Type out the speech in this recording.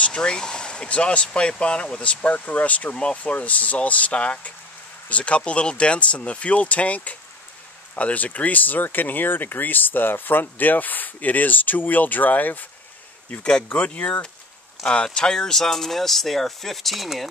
Straight exhaust pipe on it with a spark arrestor muffler. This is all stock. There's a couple little dents in the fuel tank. There's a grease zerk in here to grease the front diff. It is two-wheel drive. You've got Goodyear tires on this. They are 15-inch.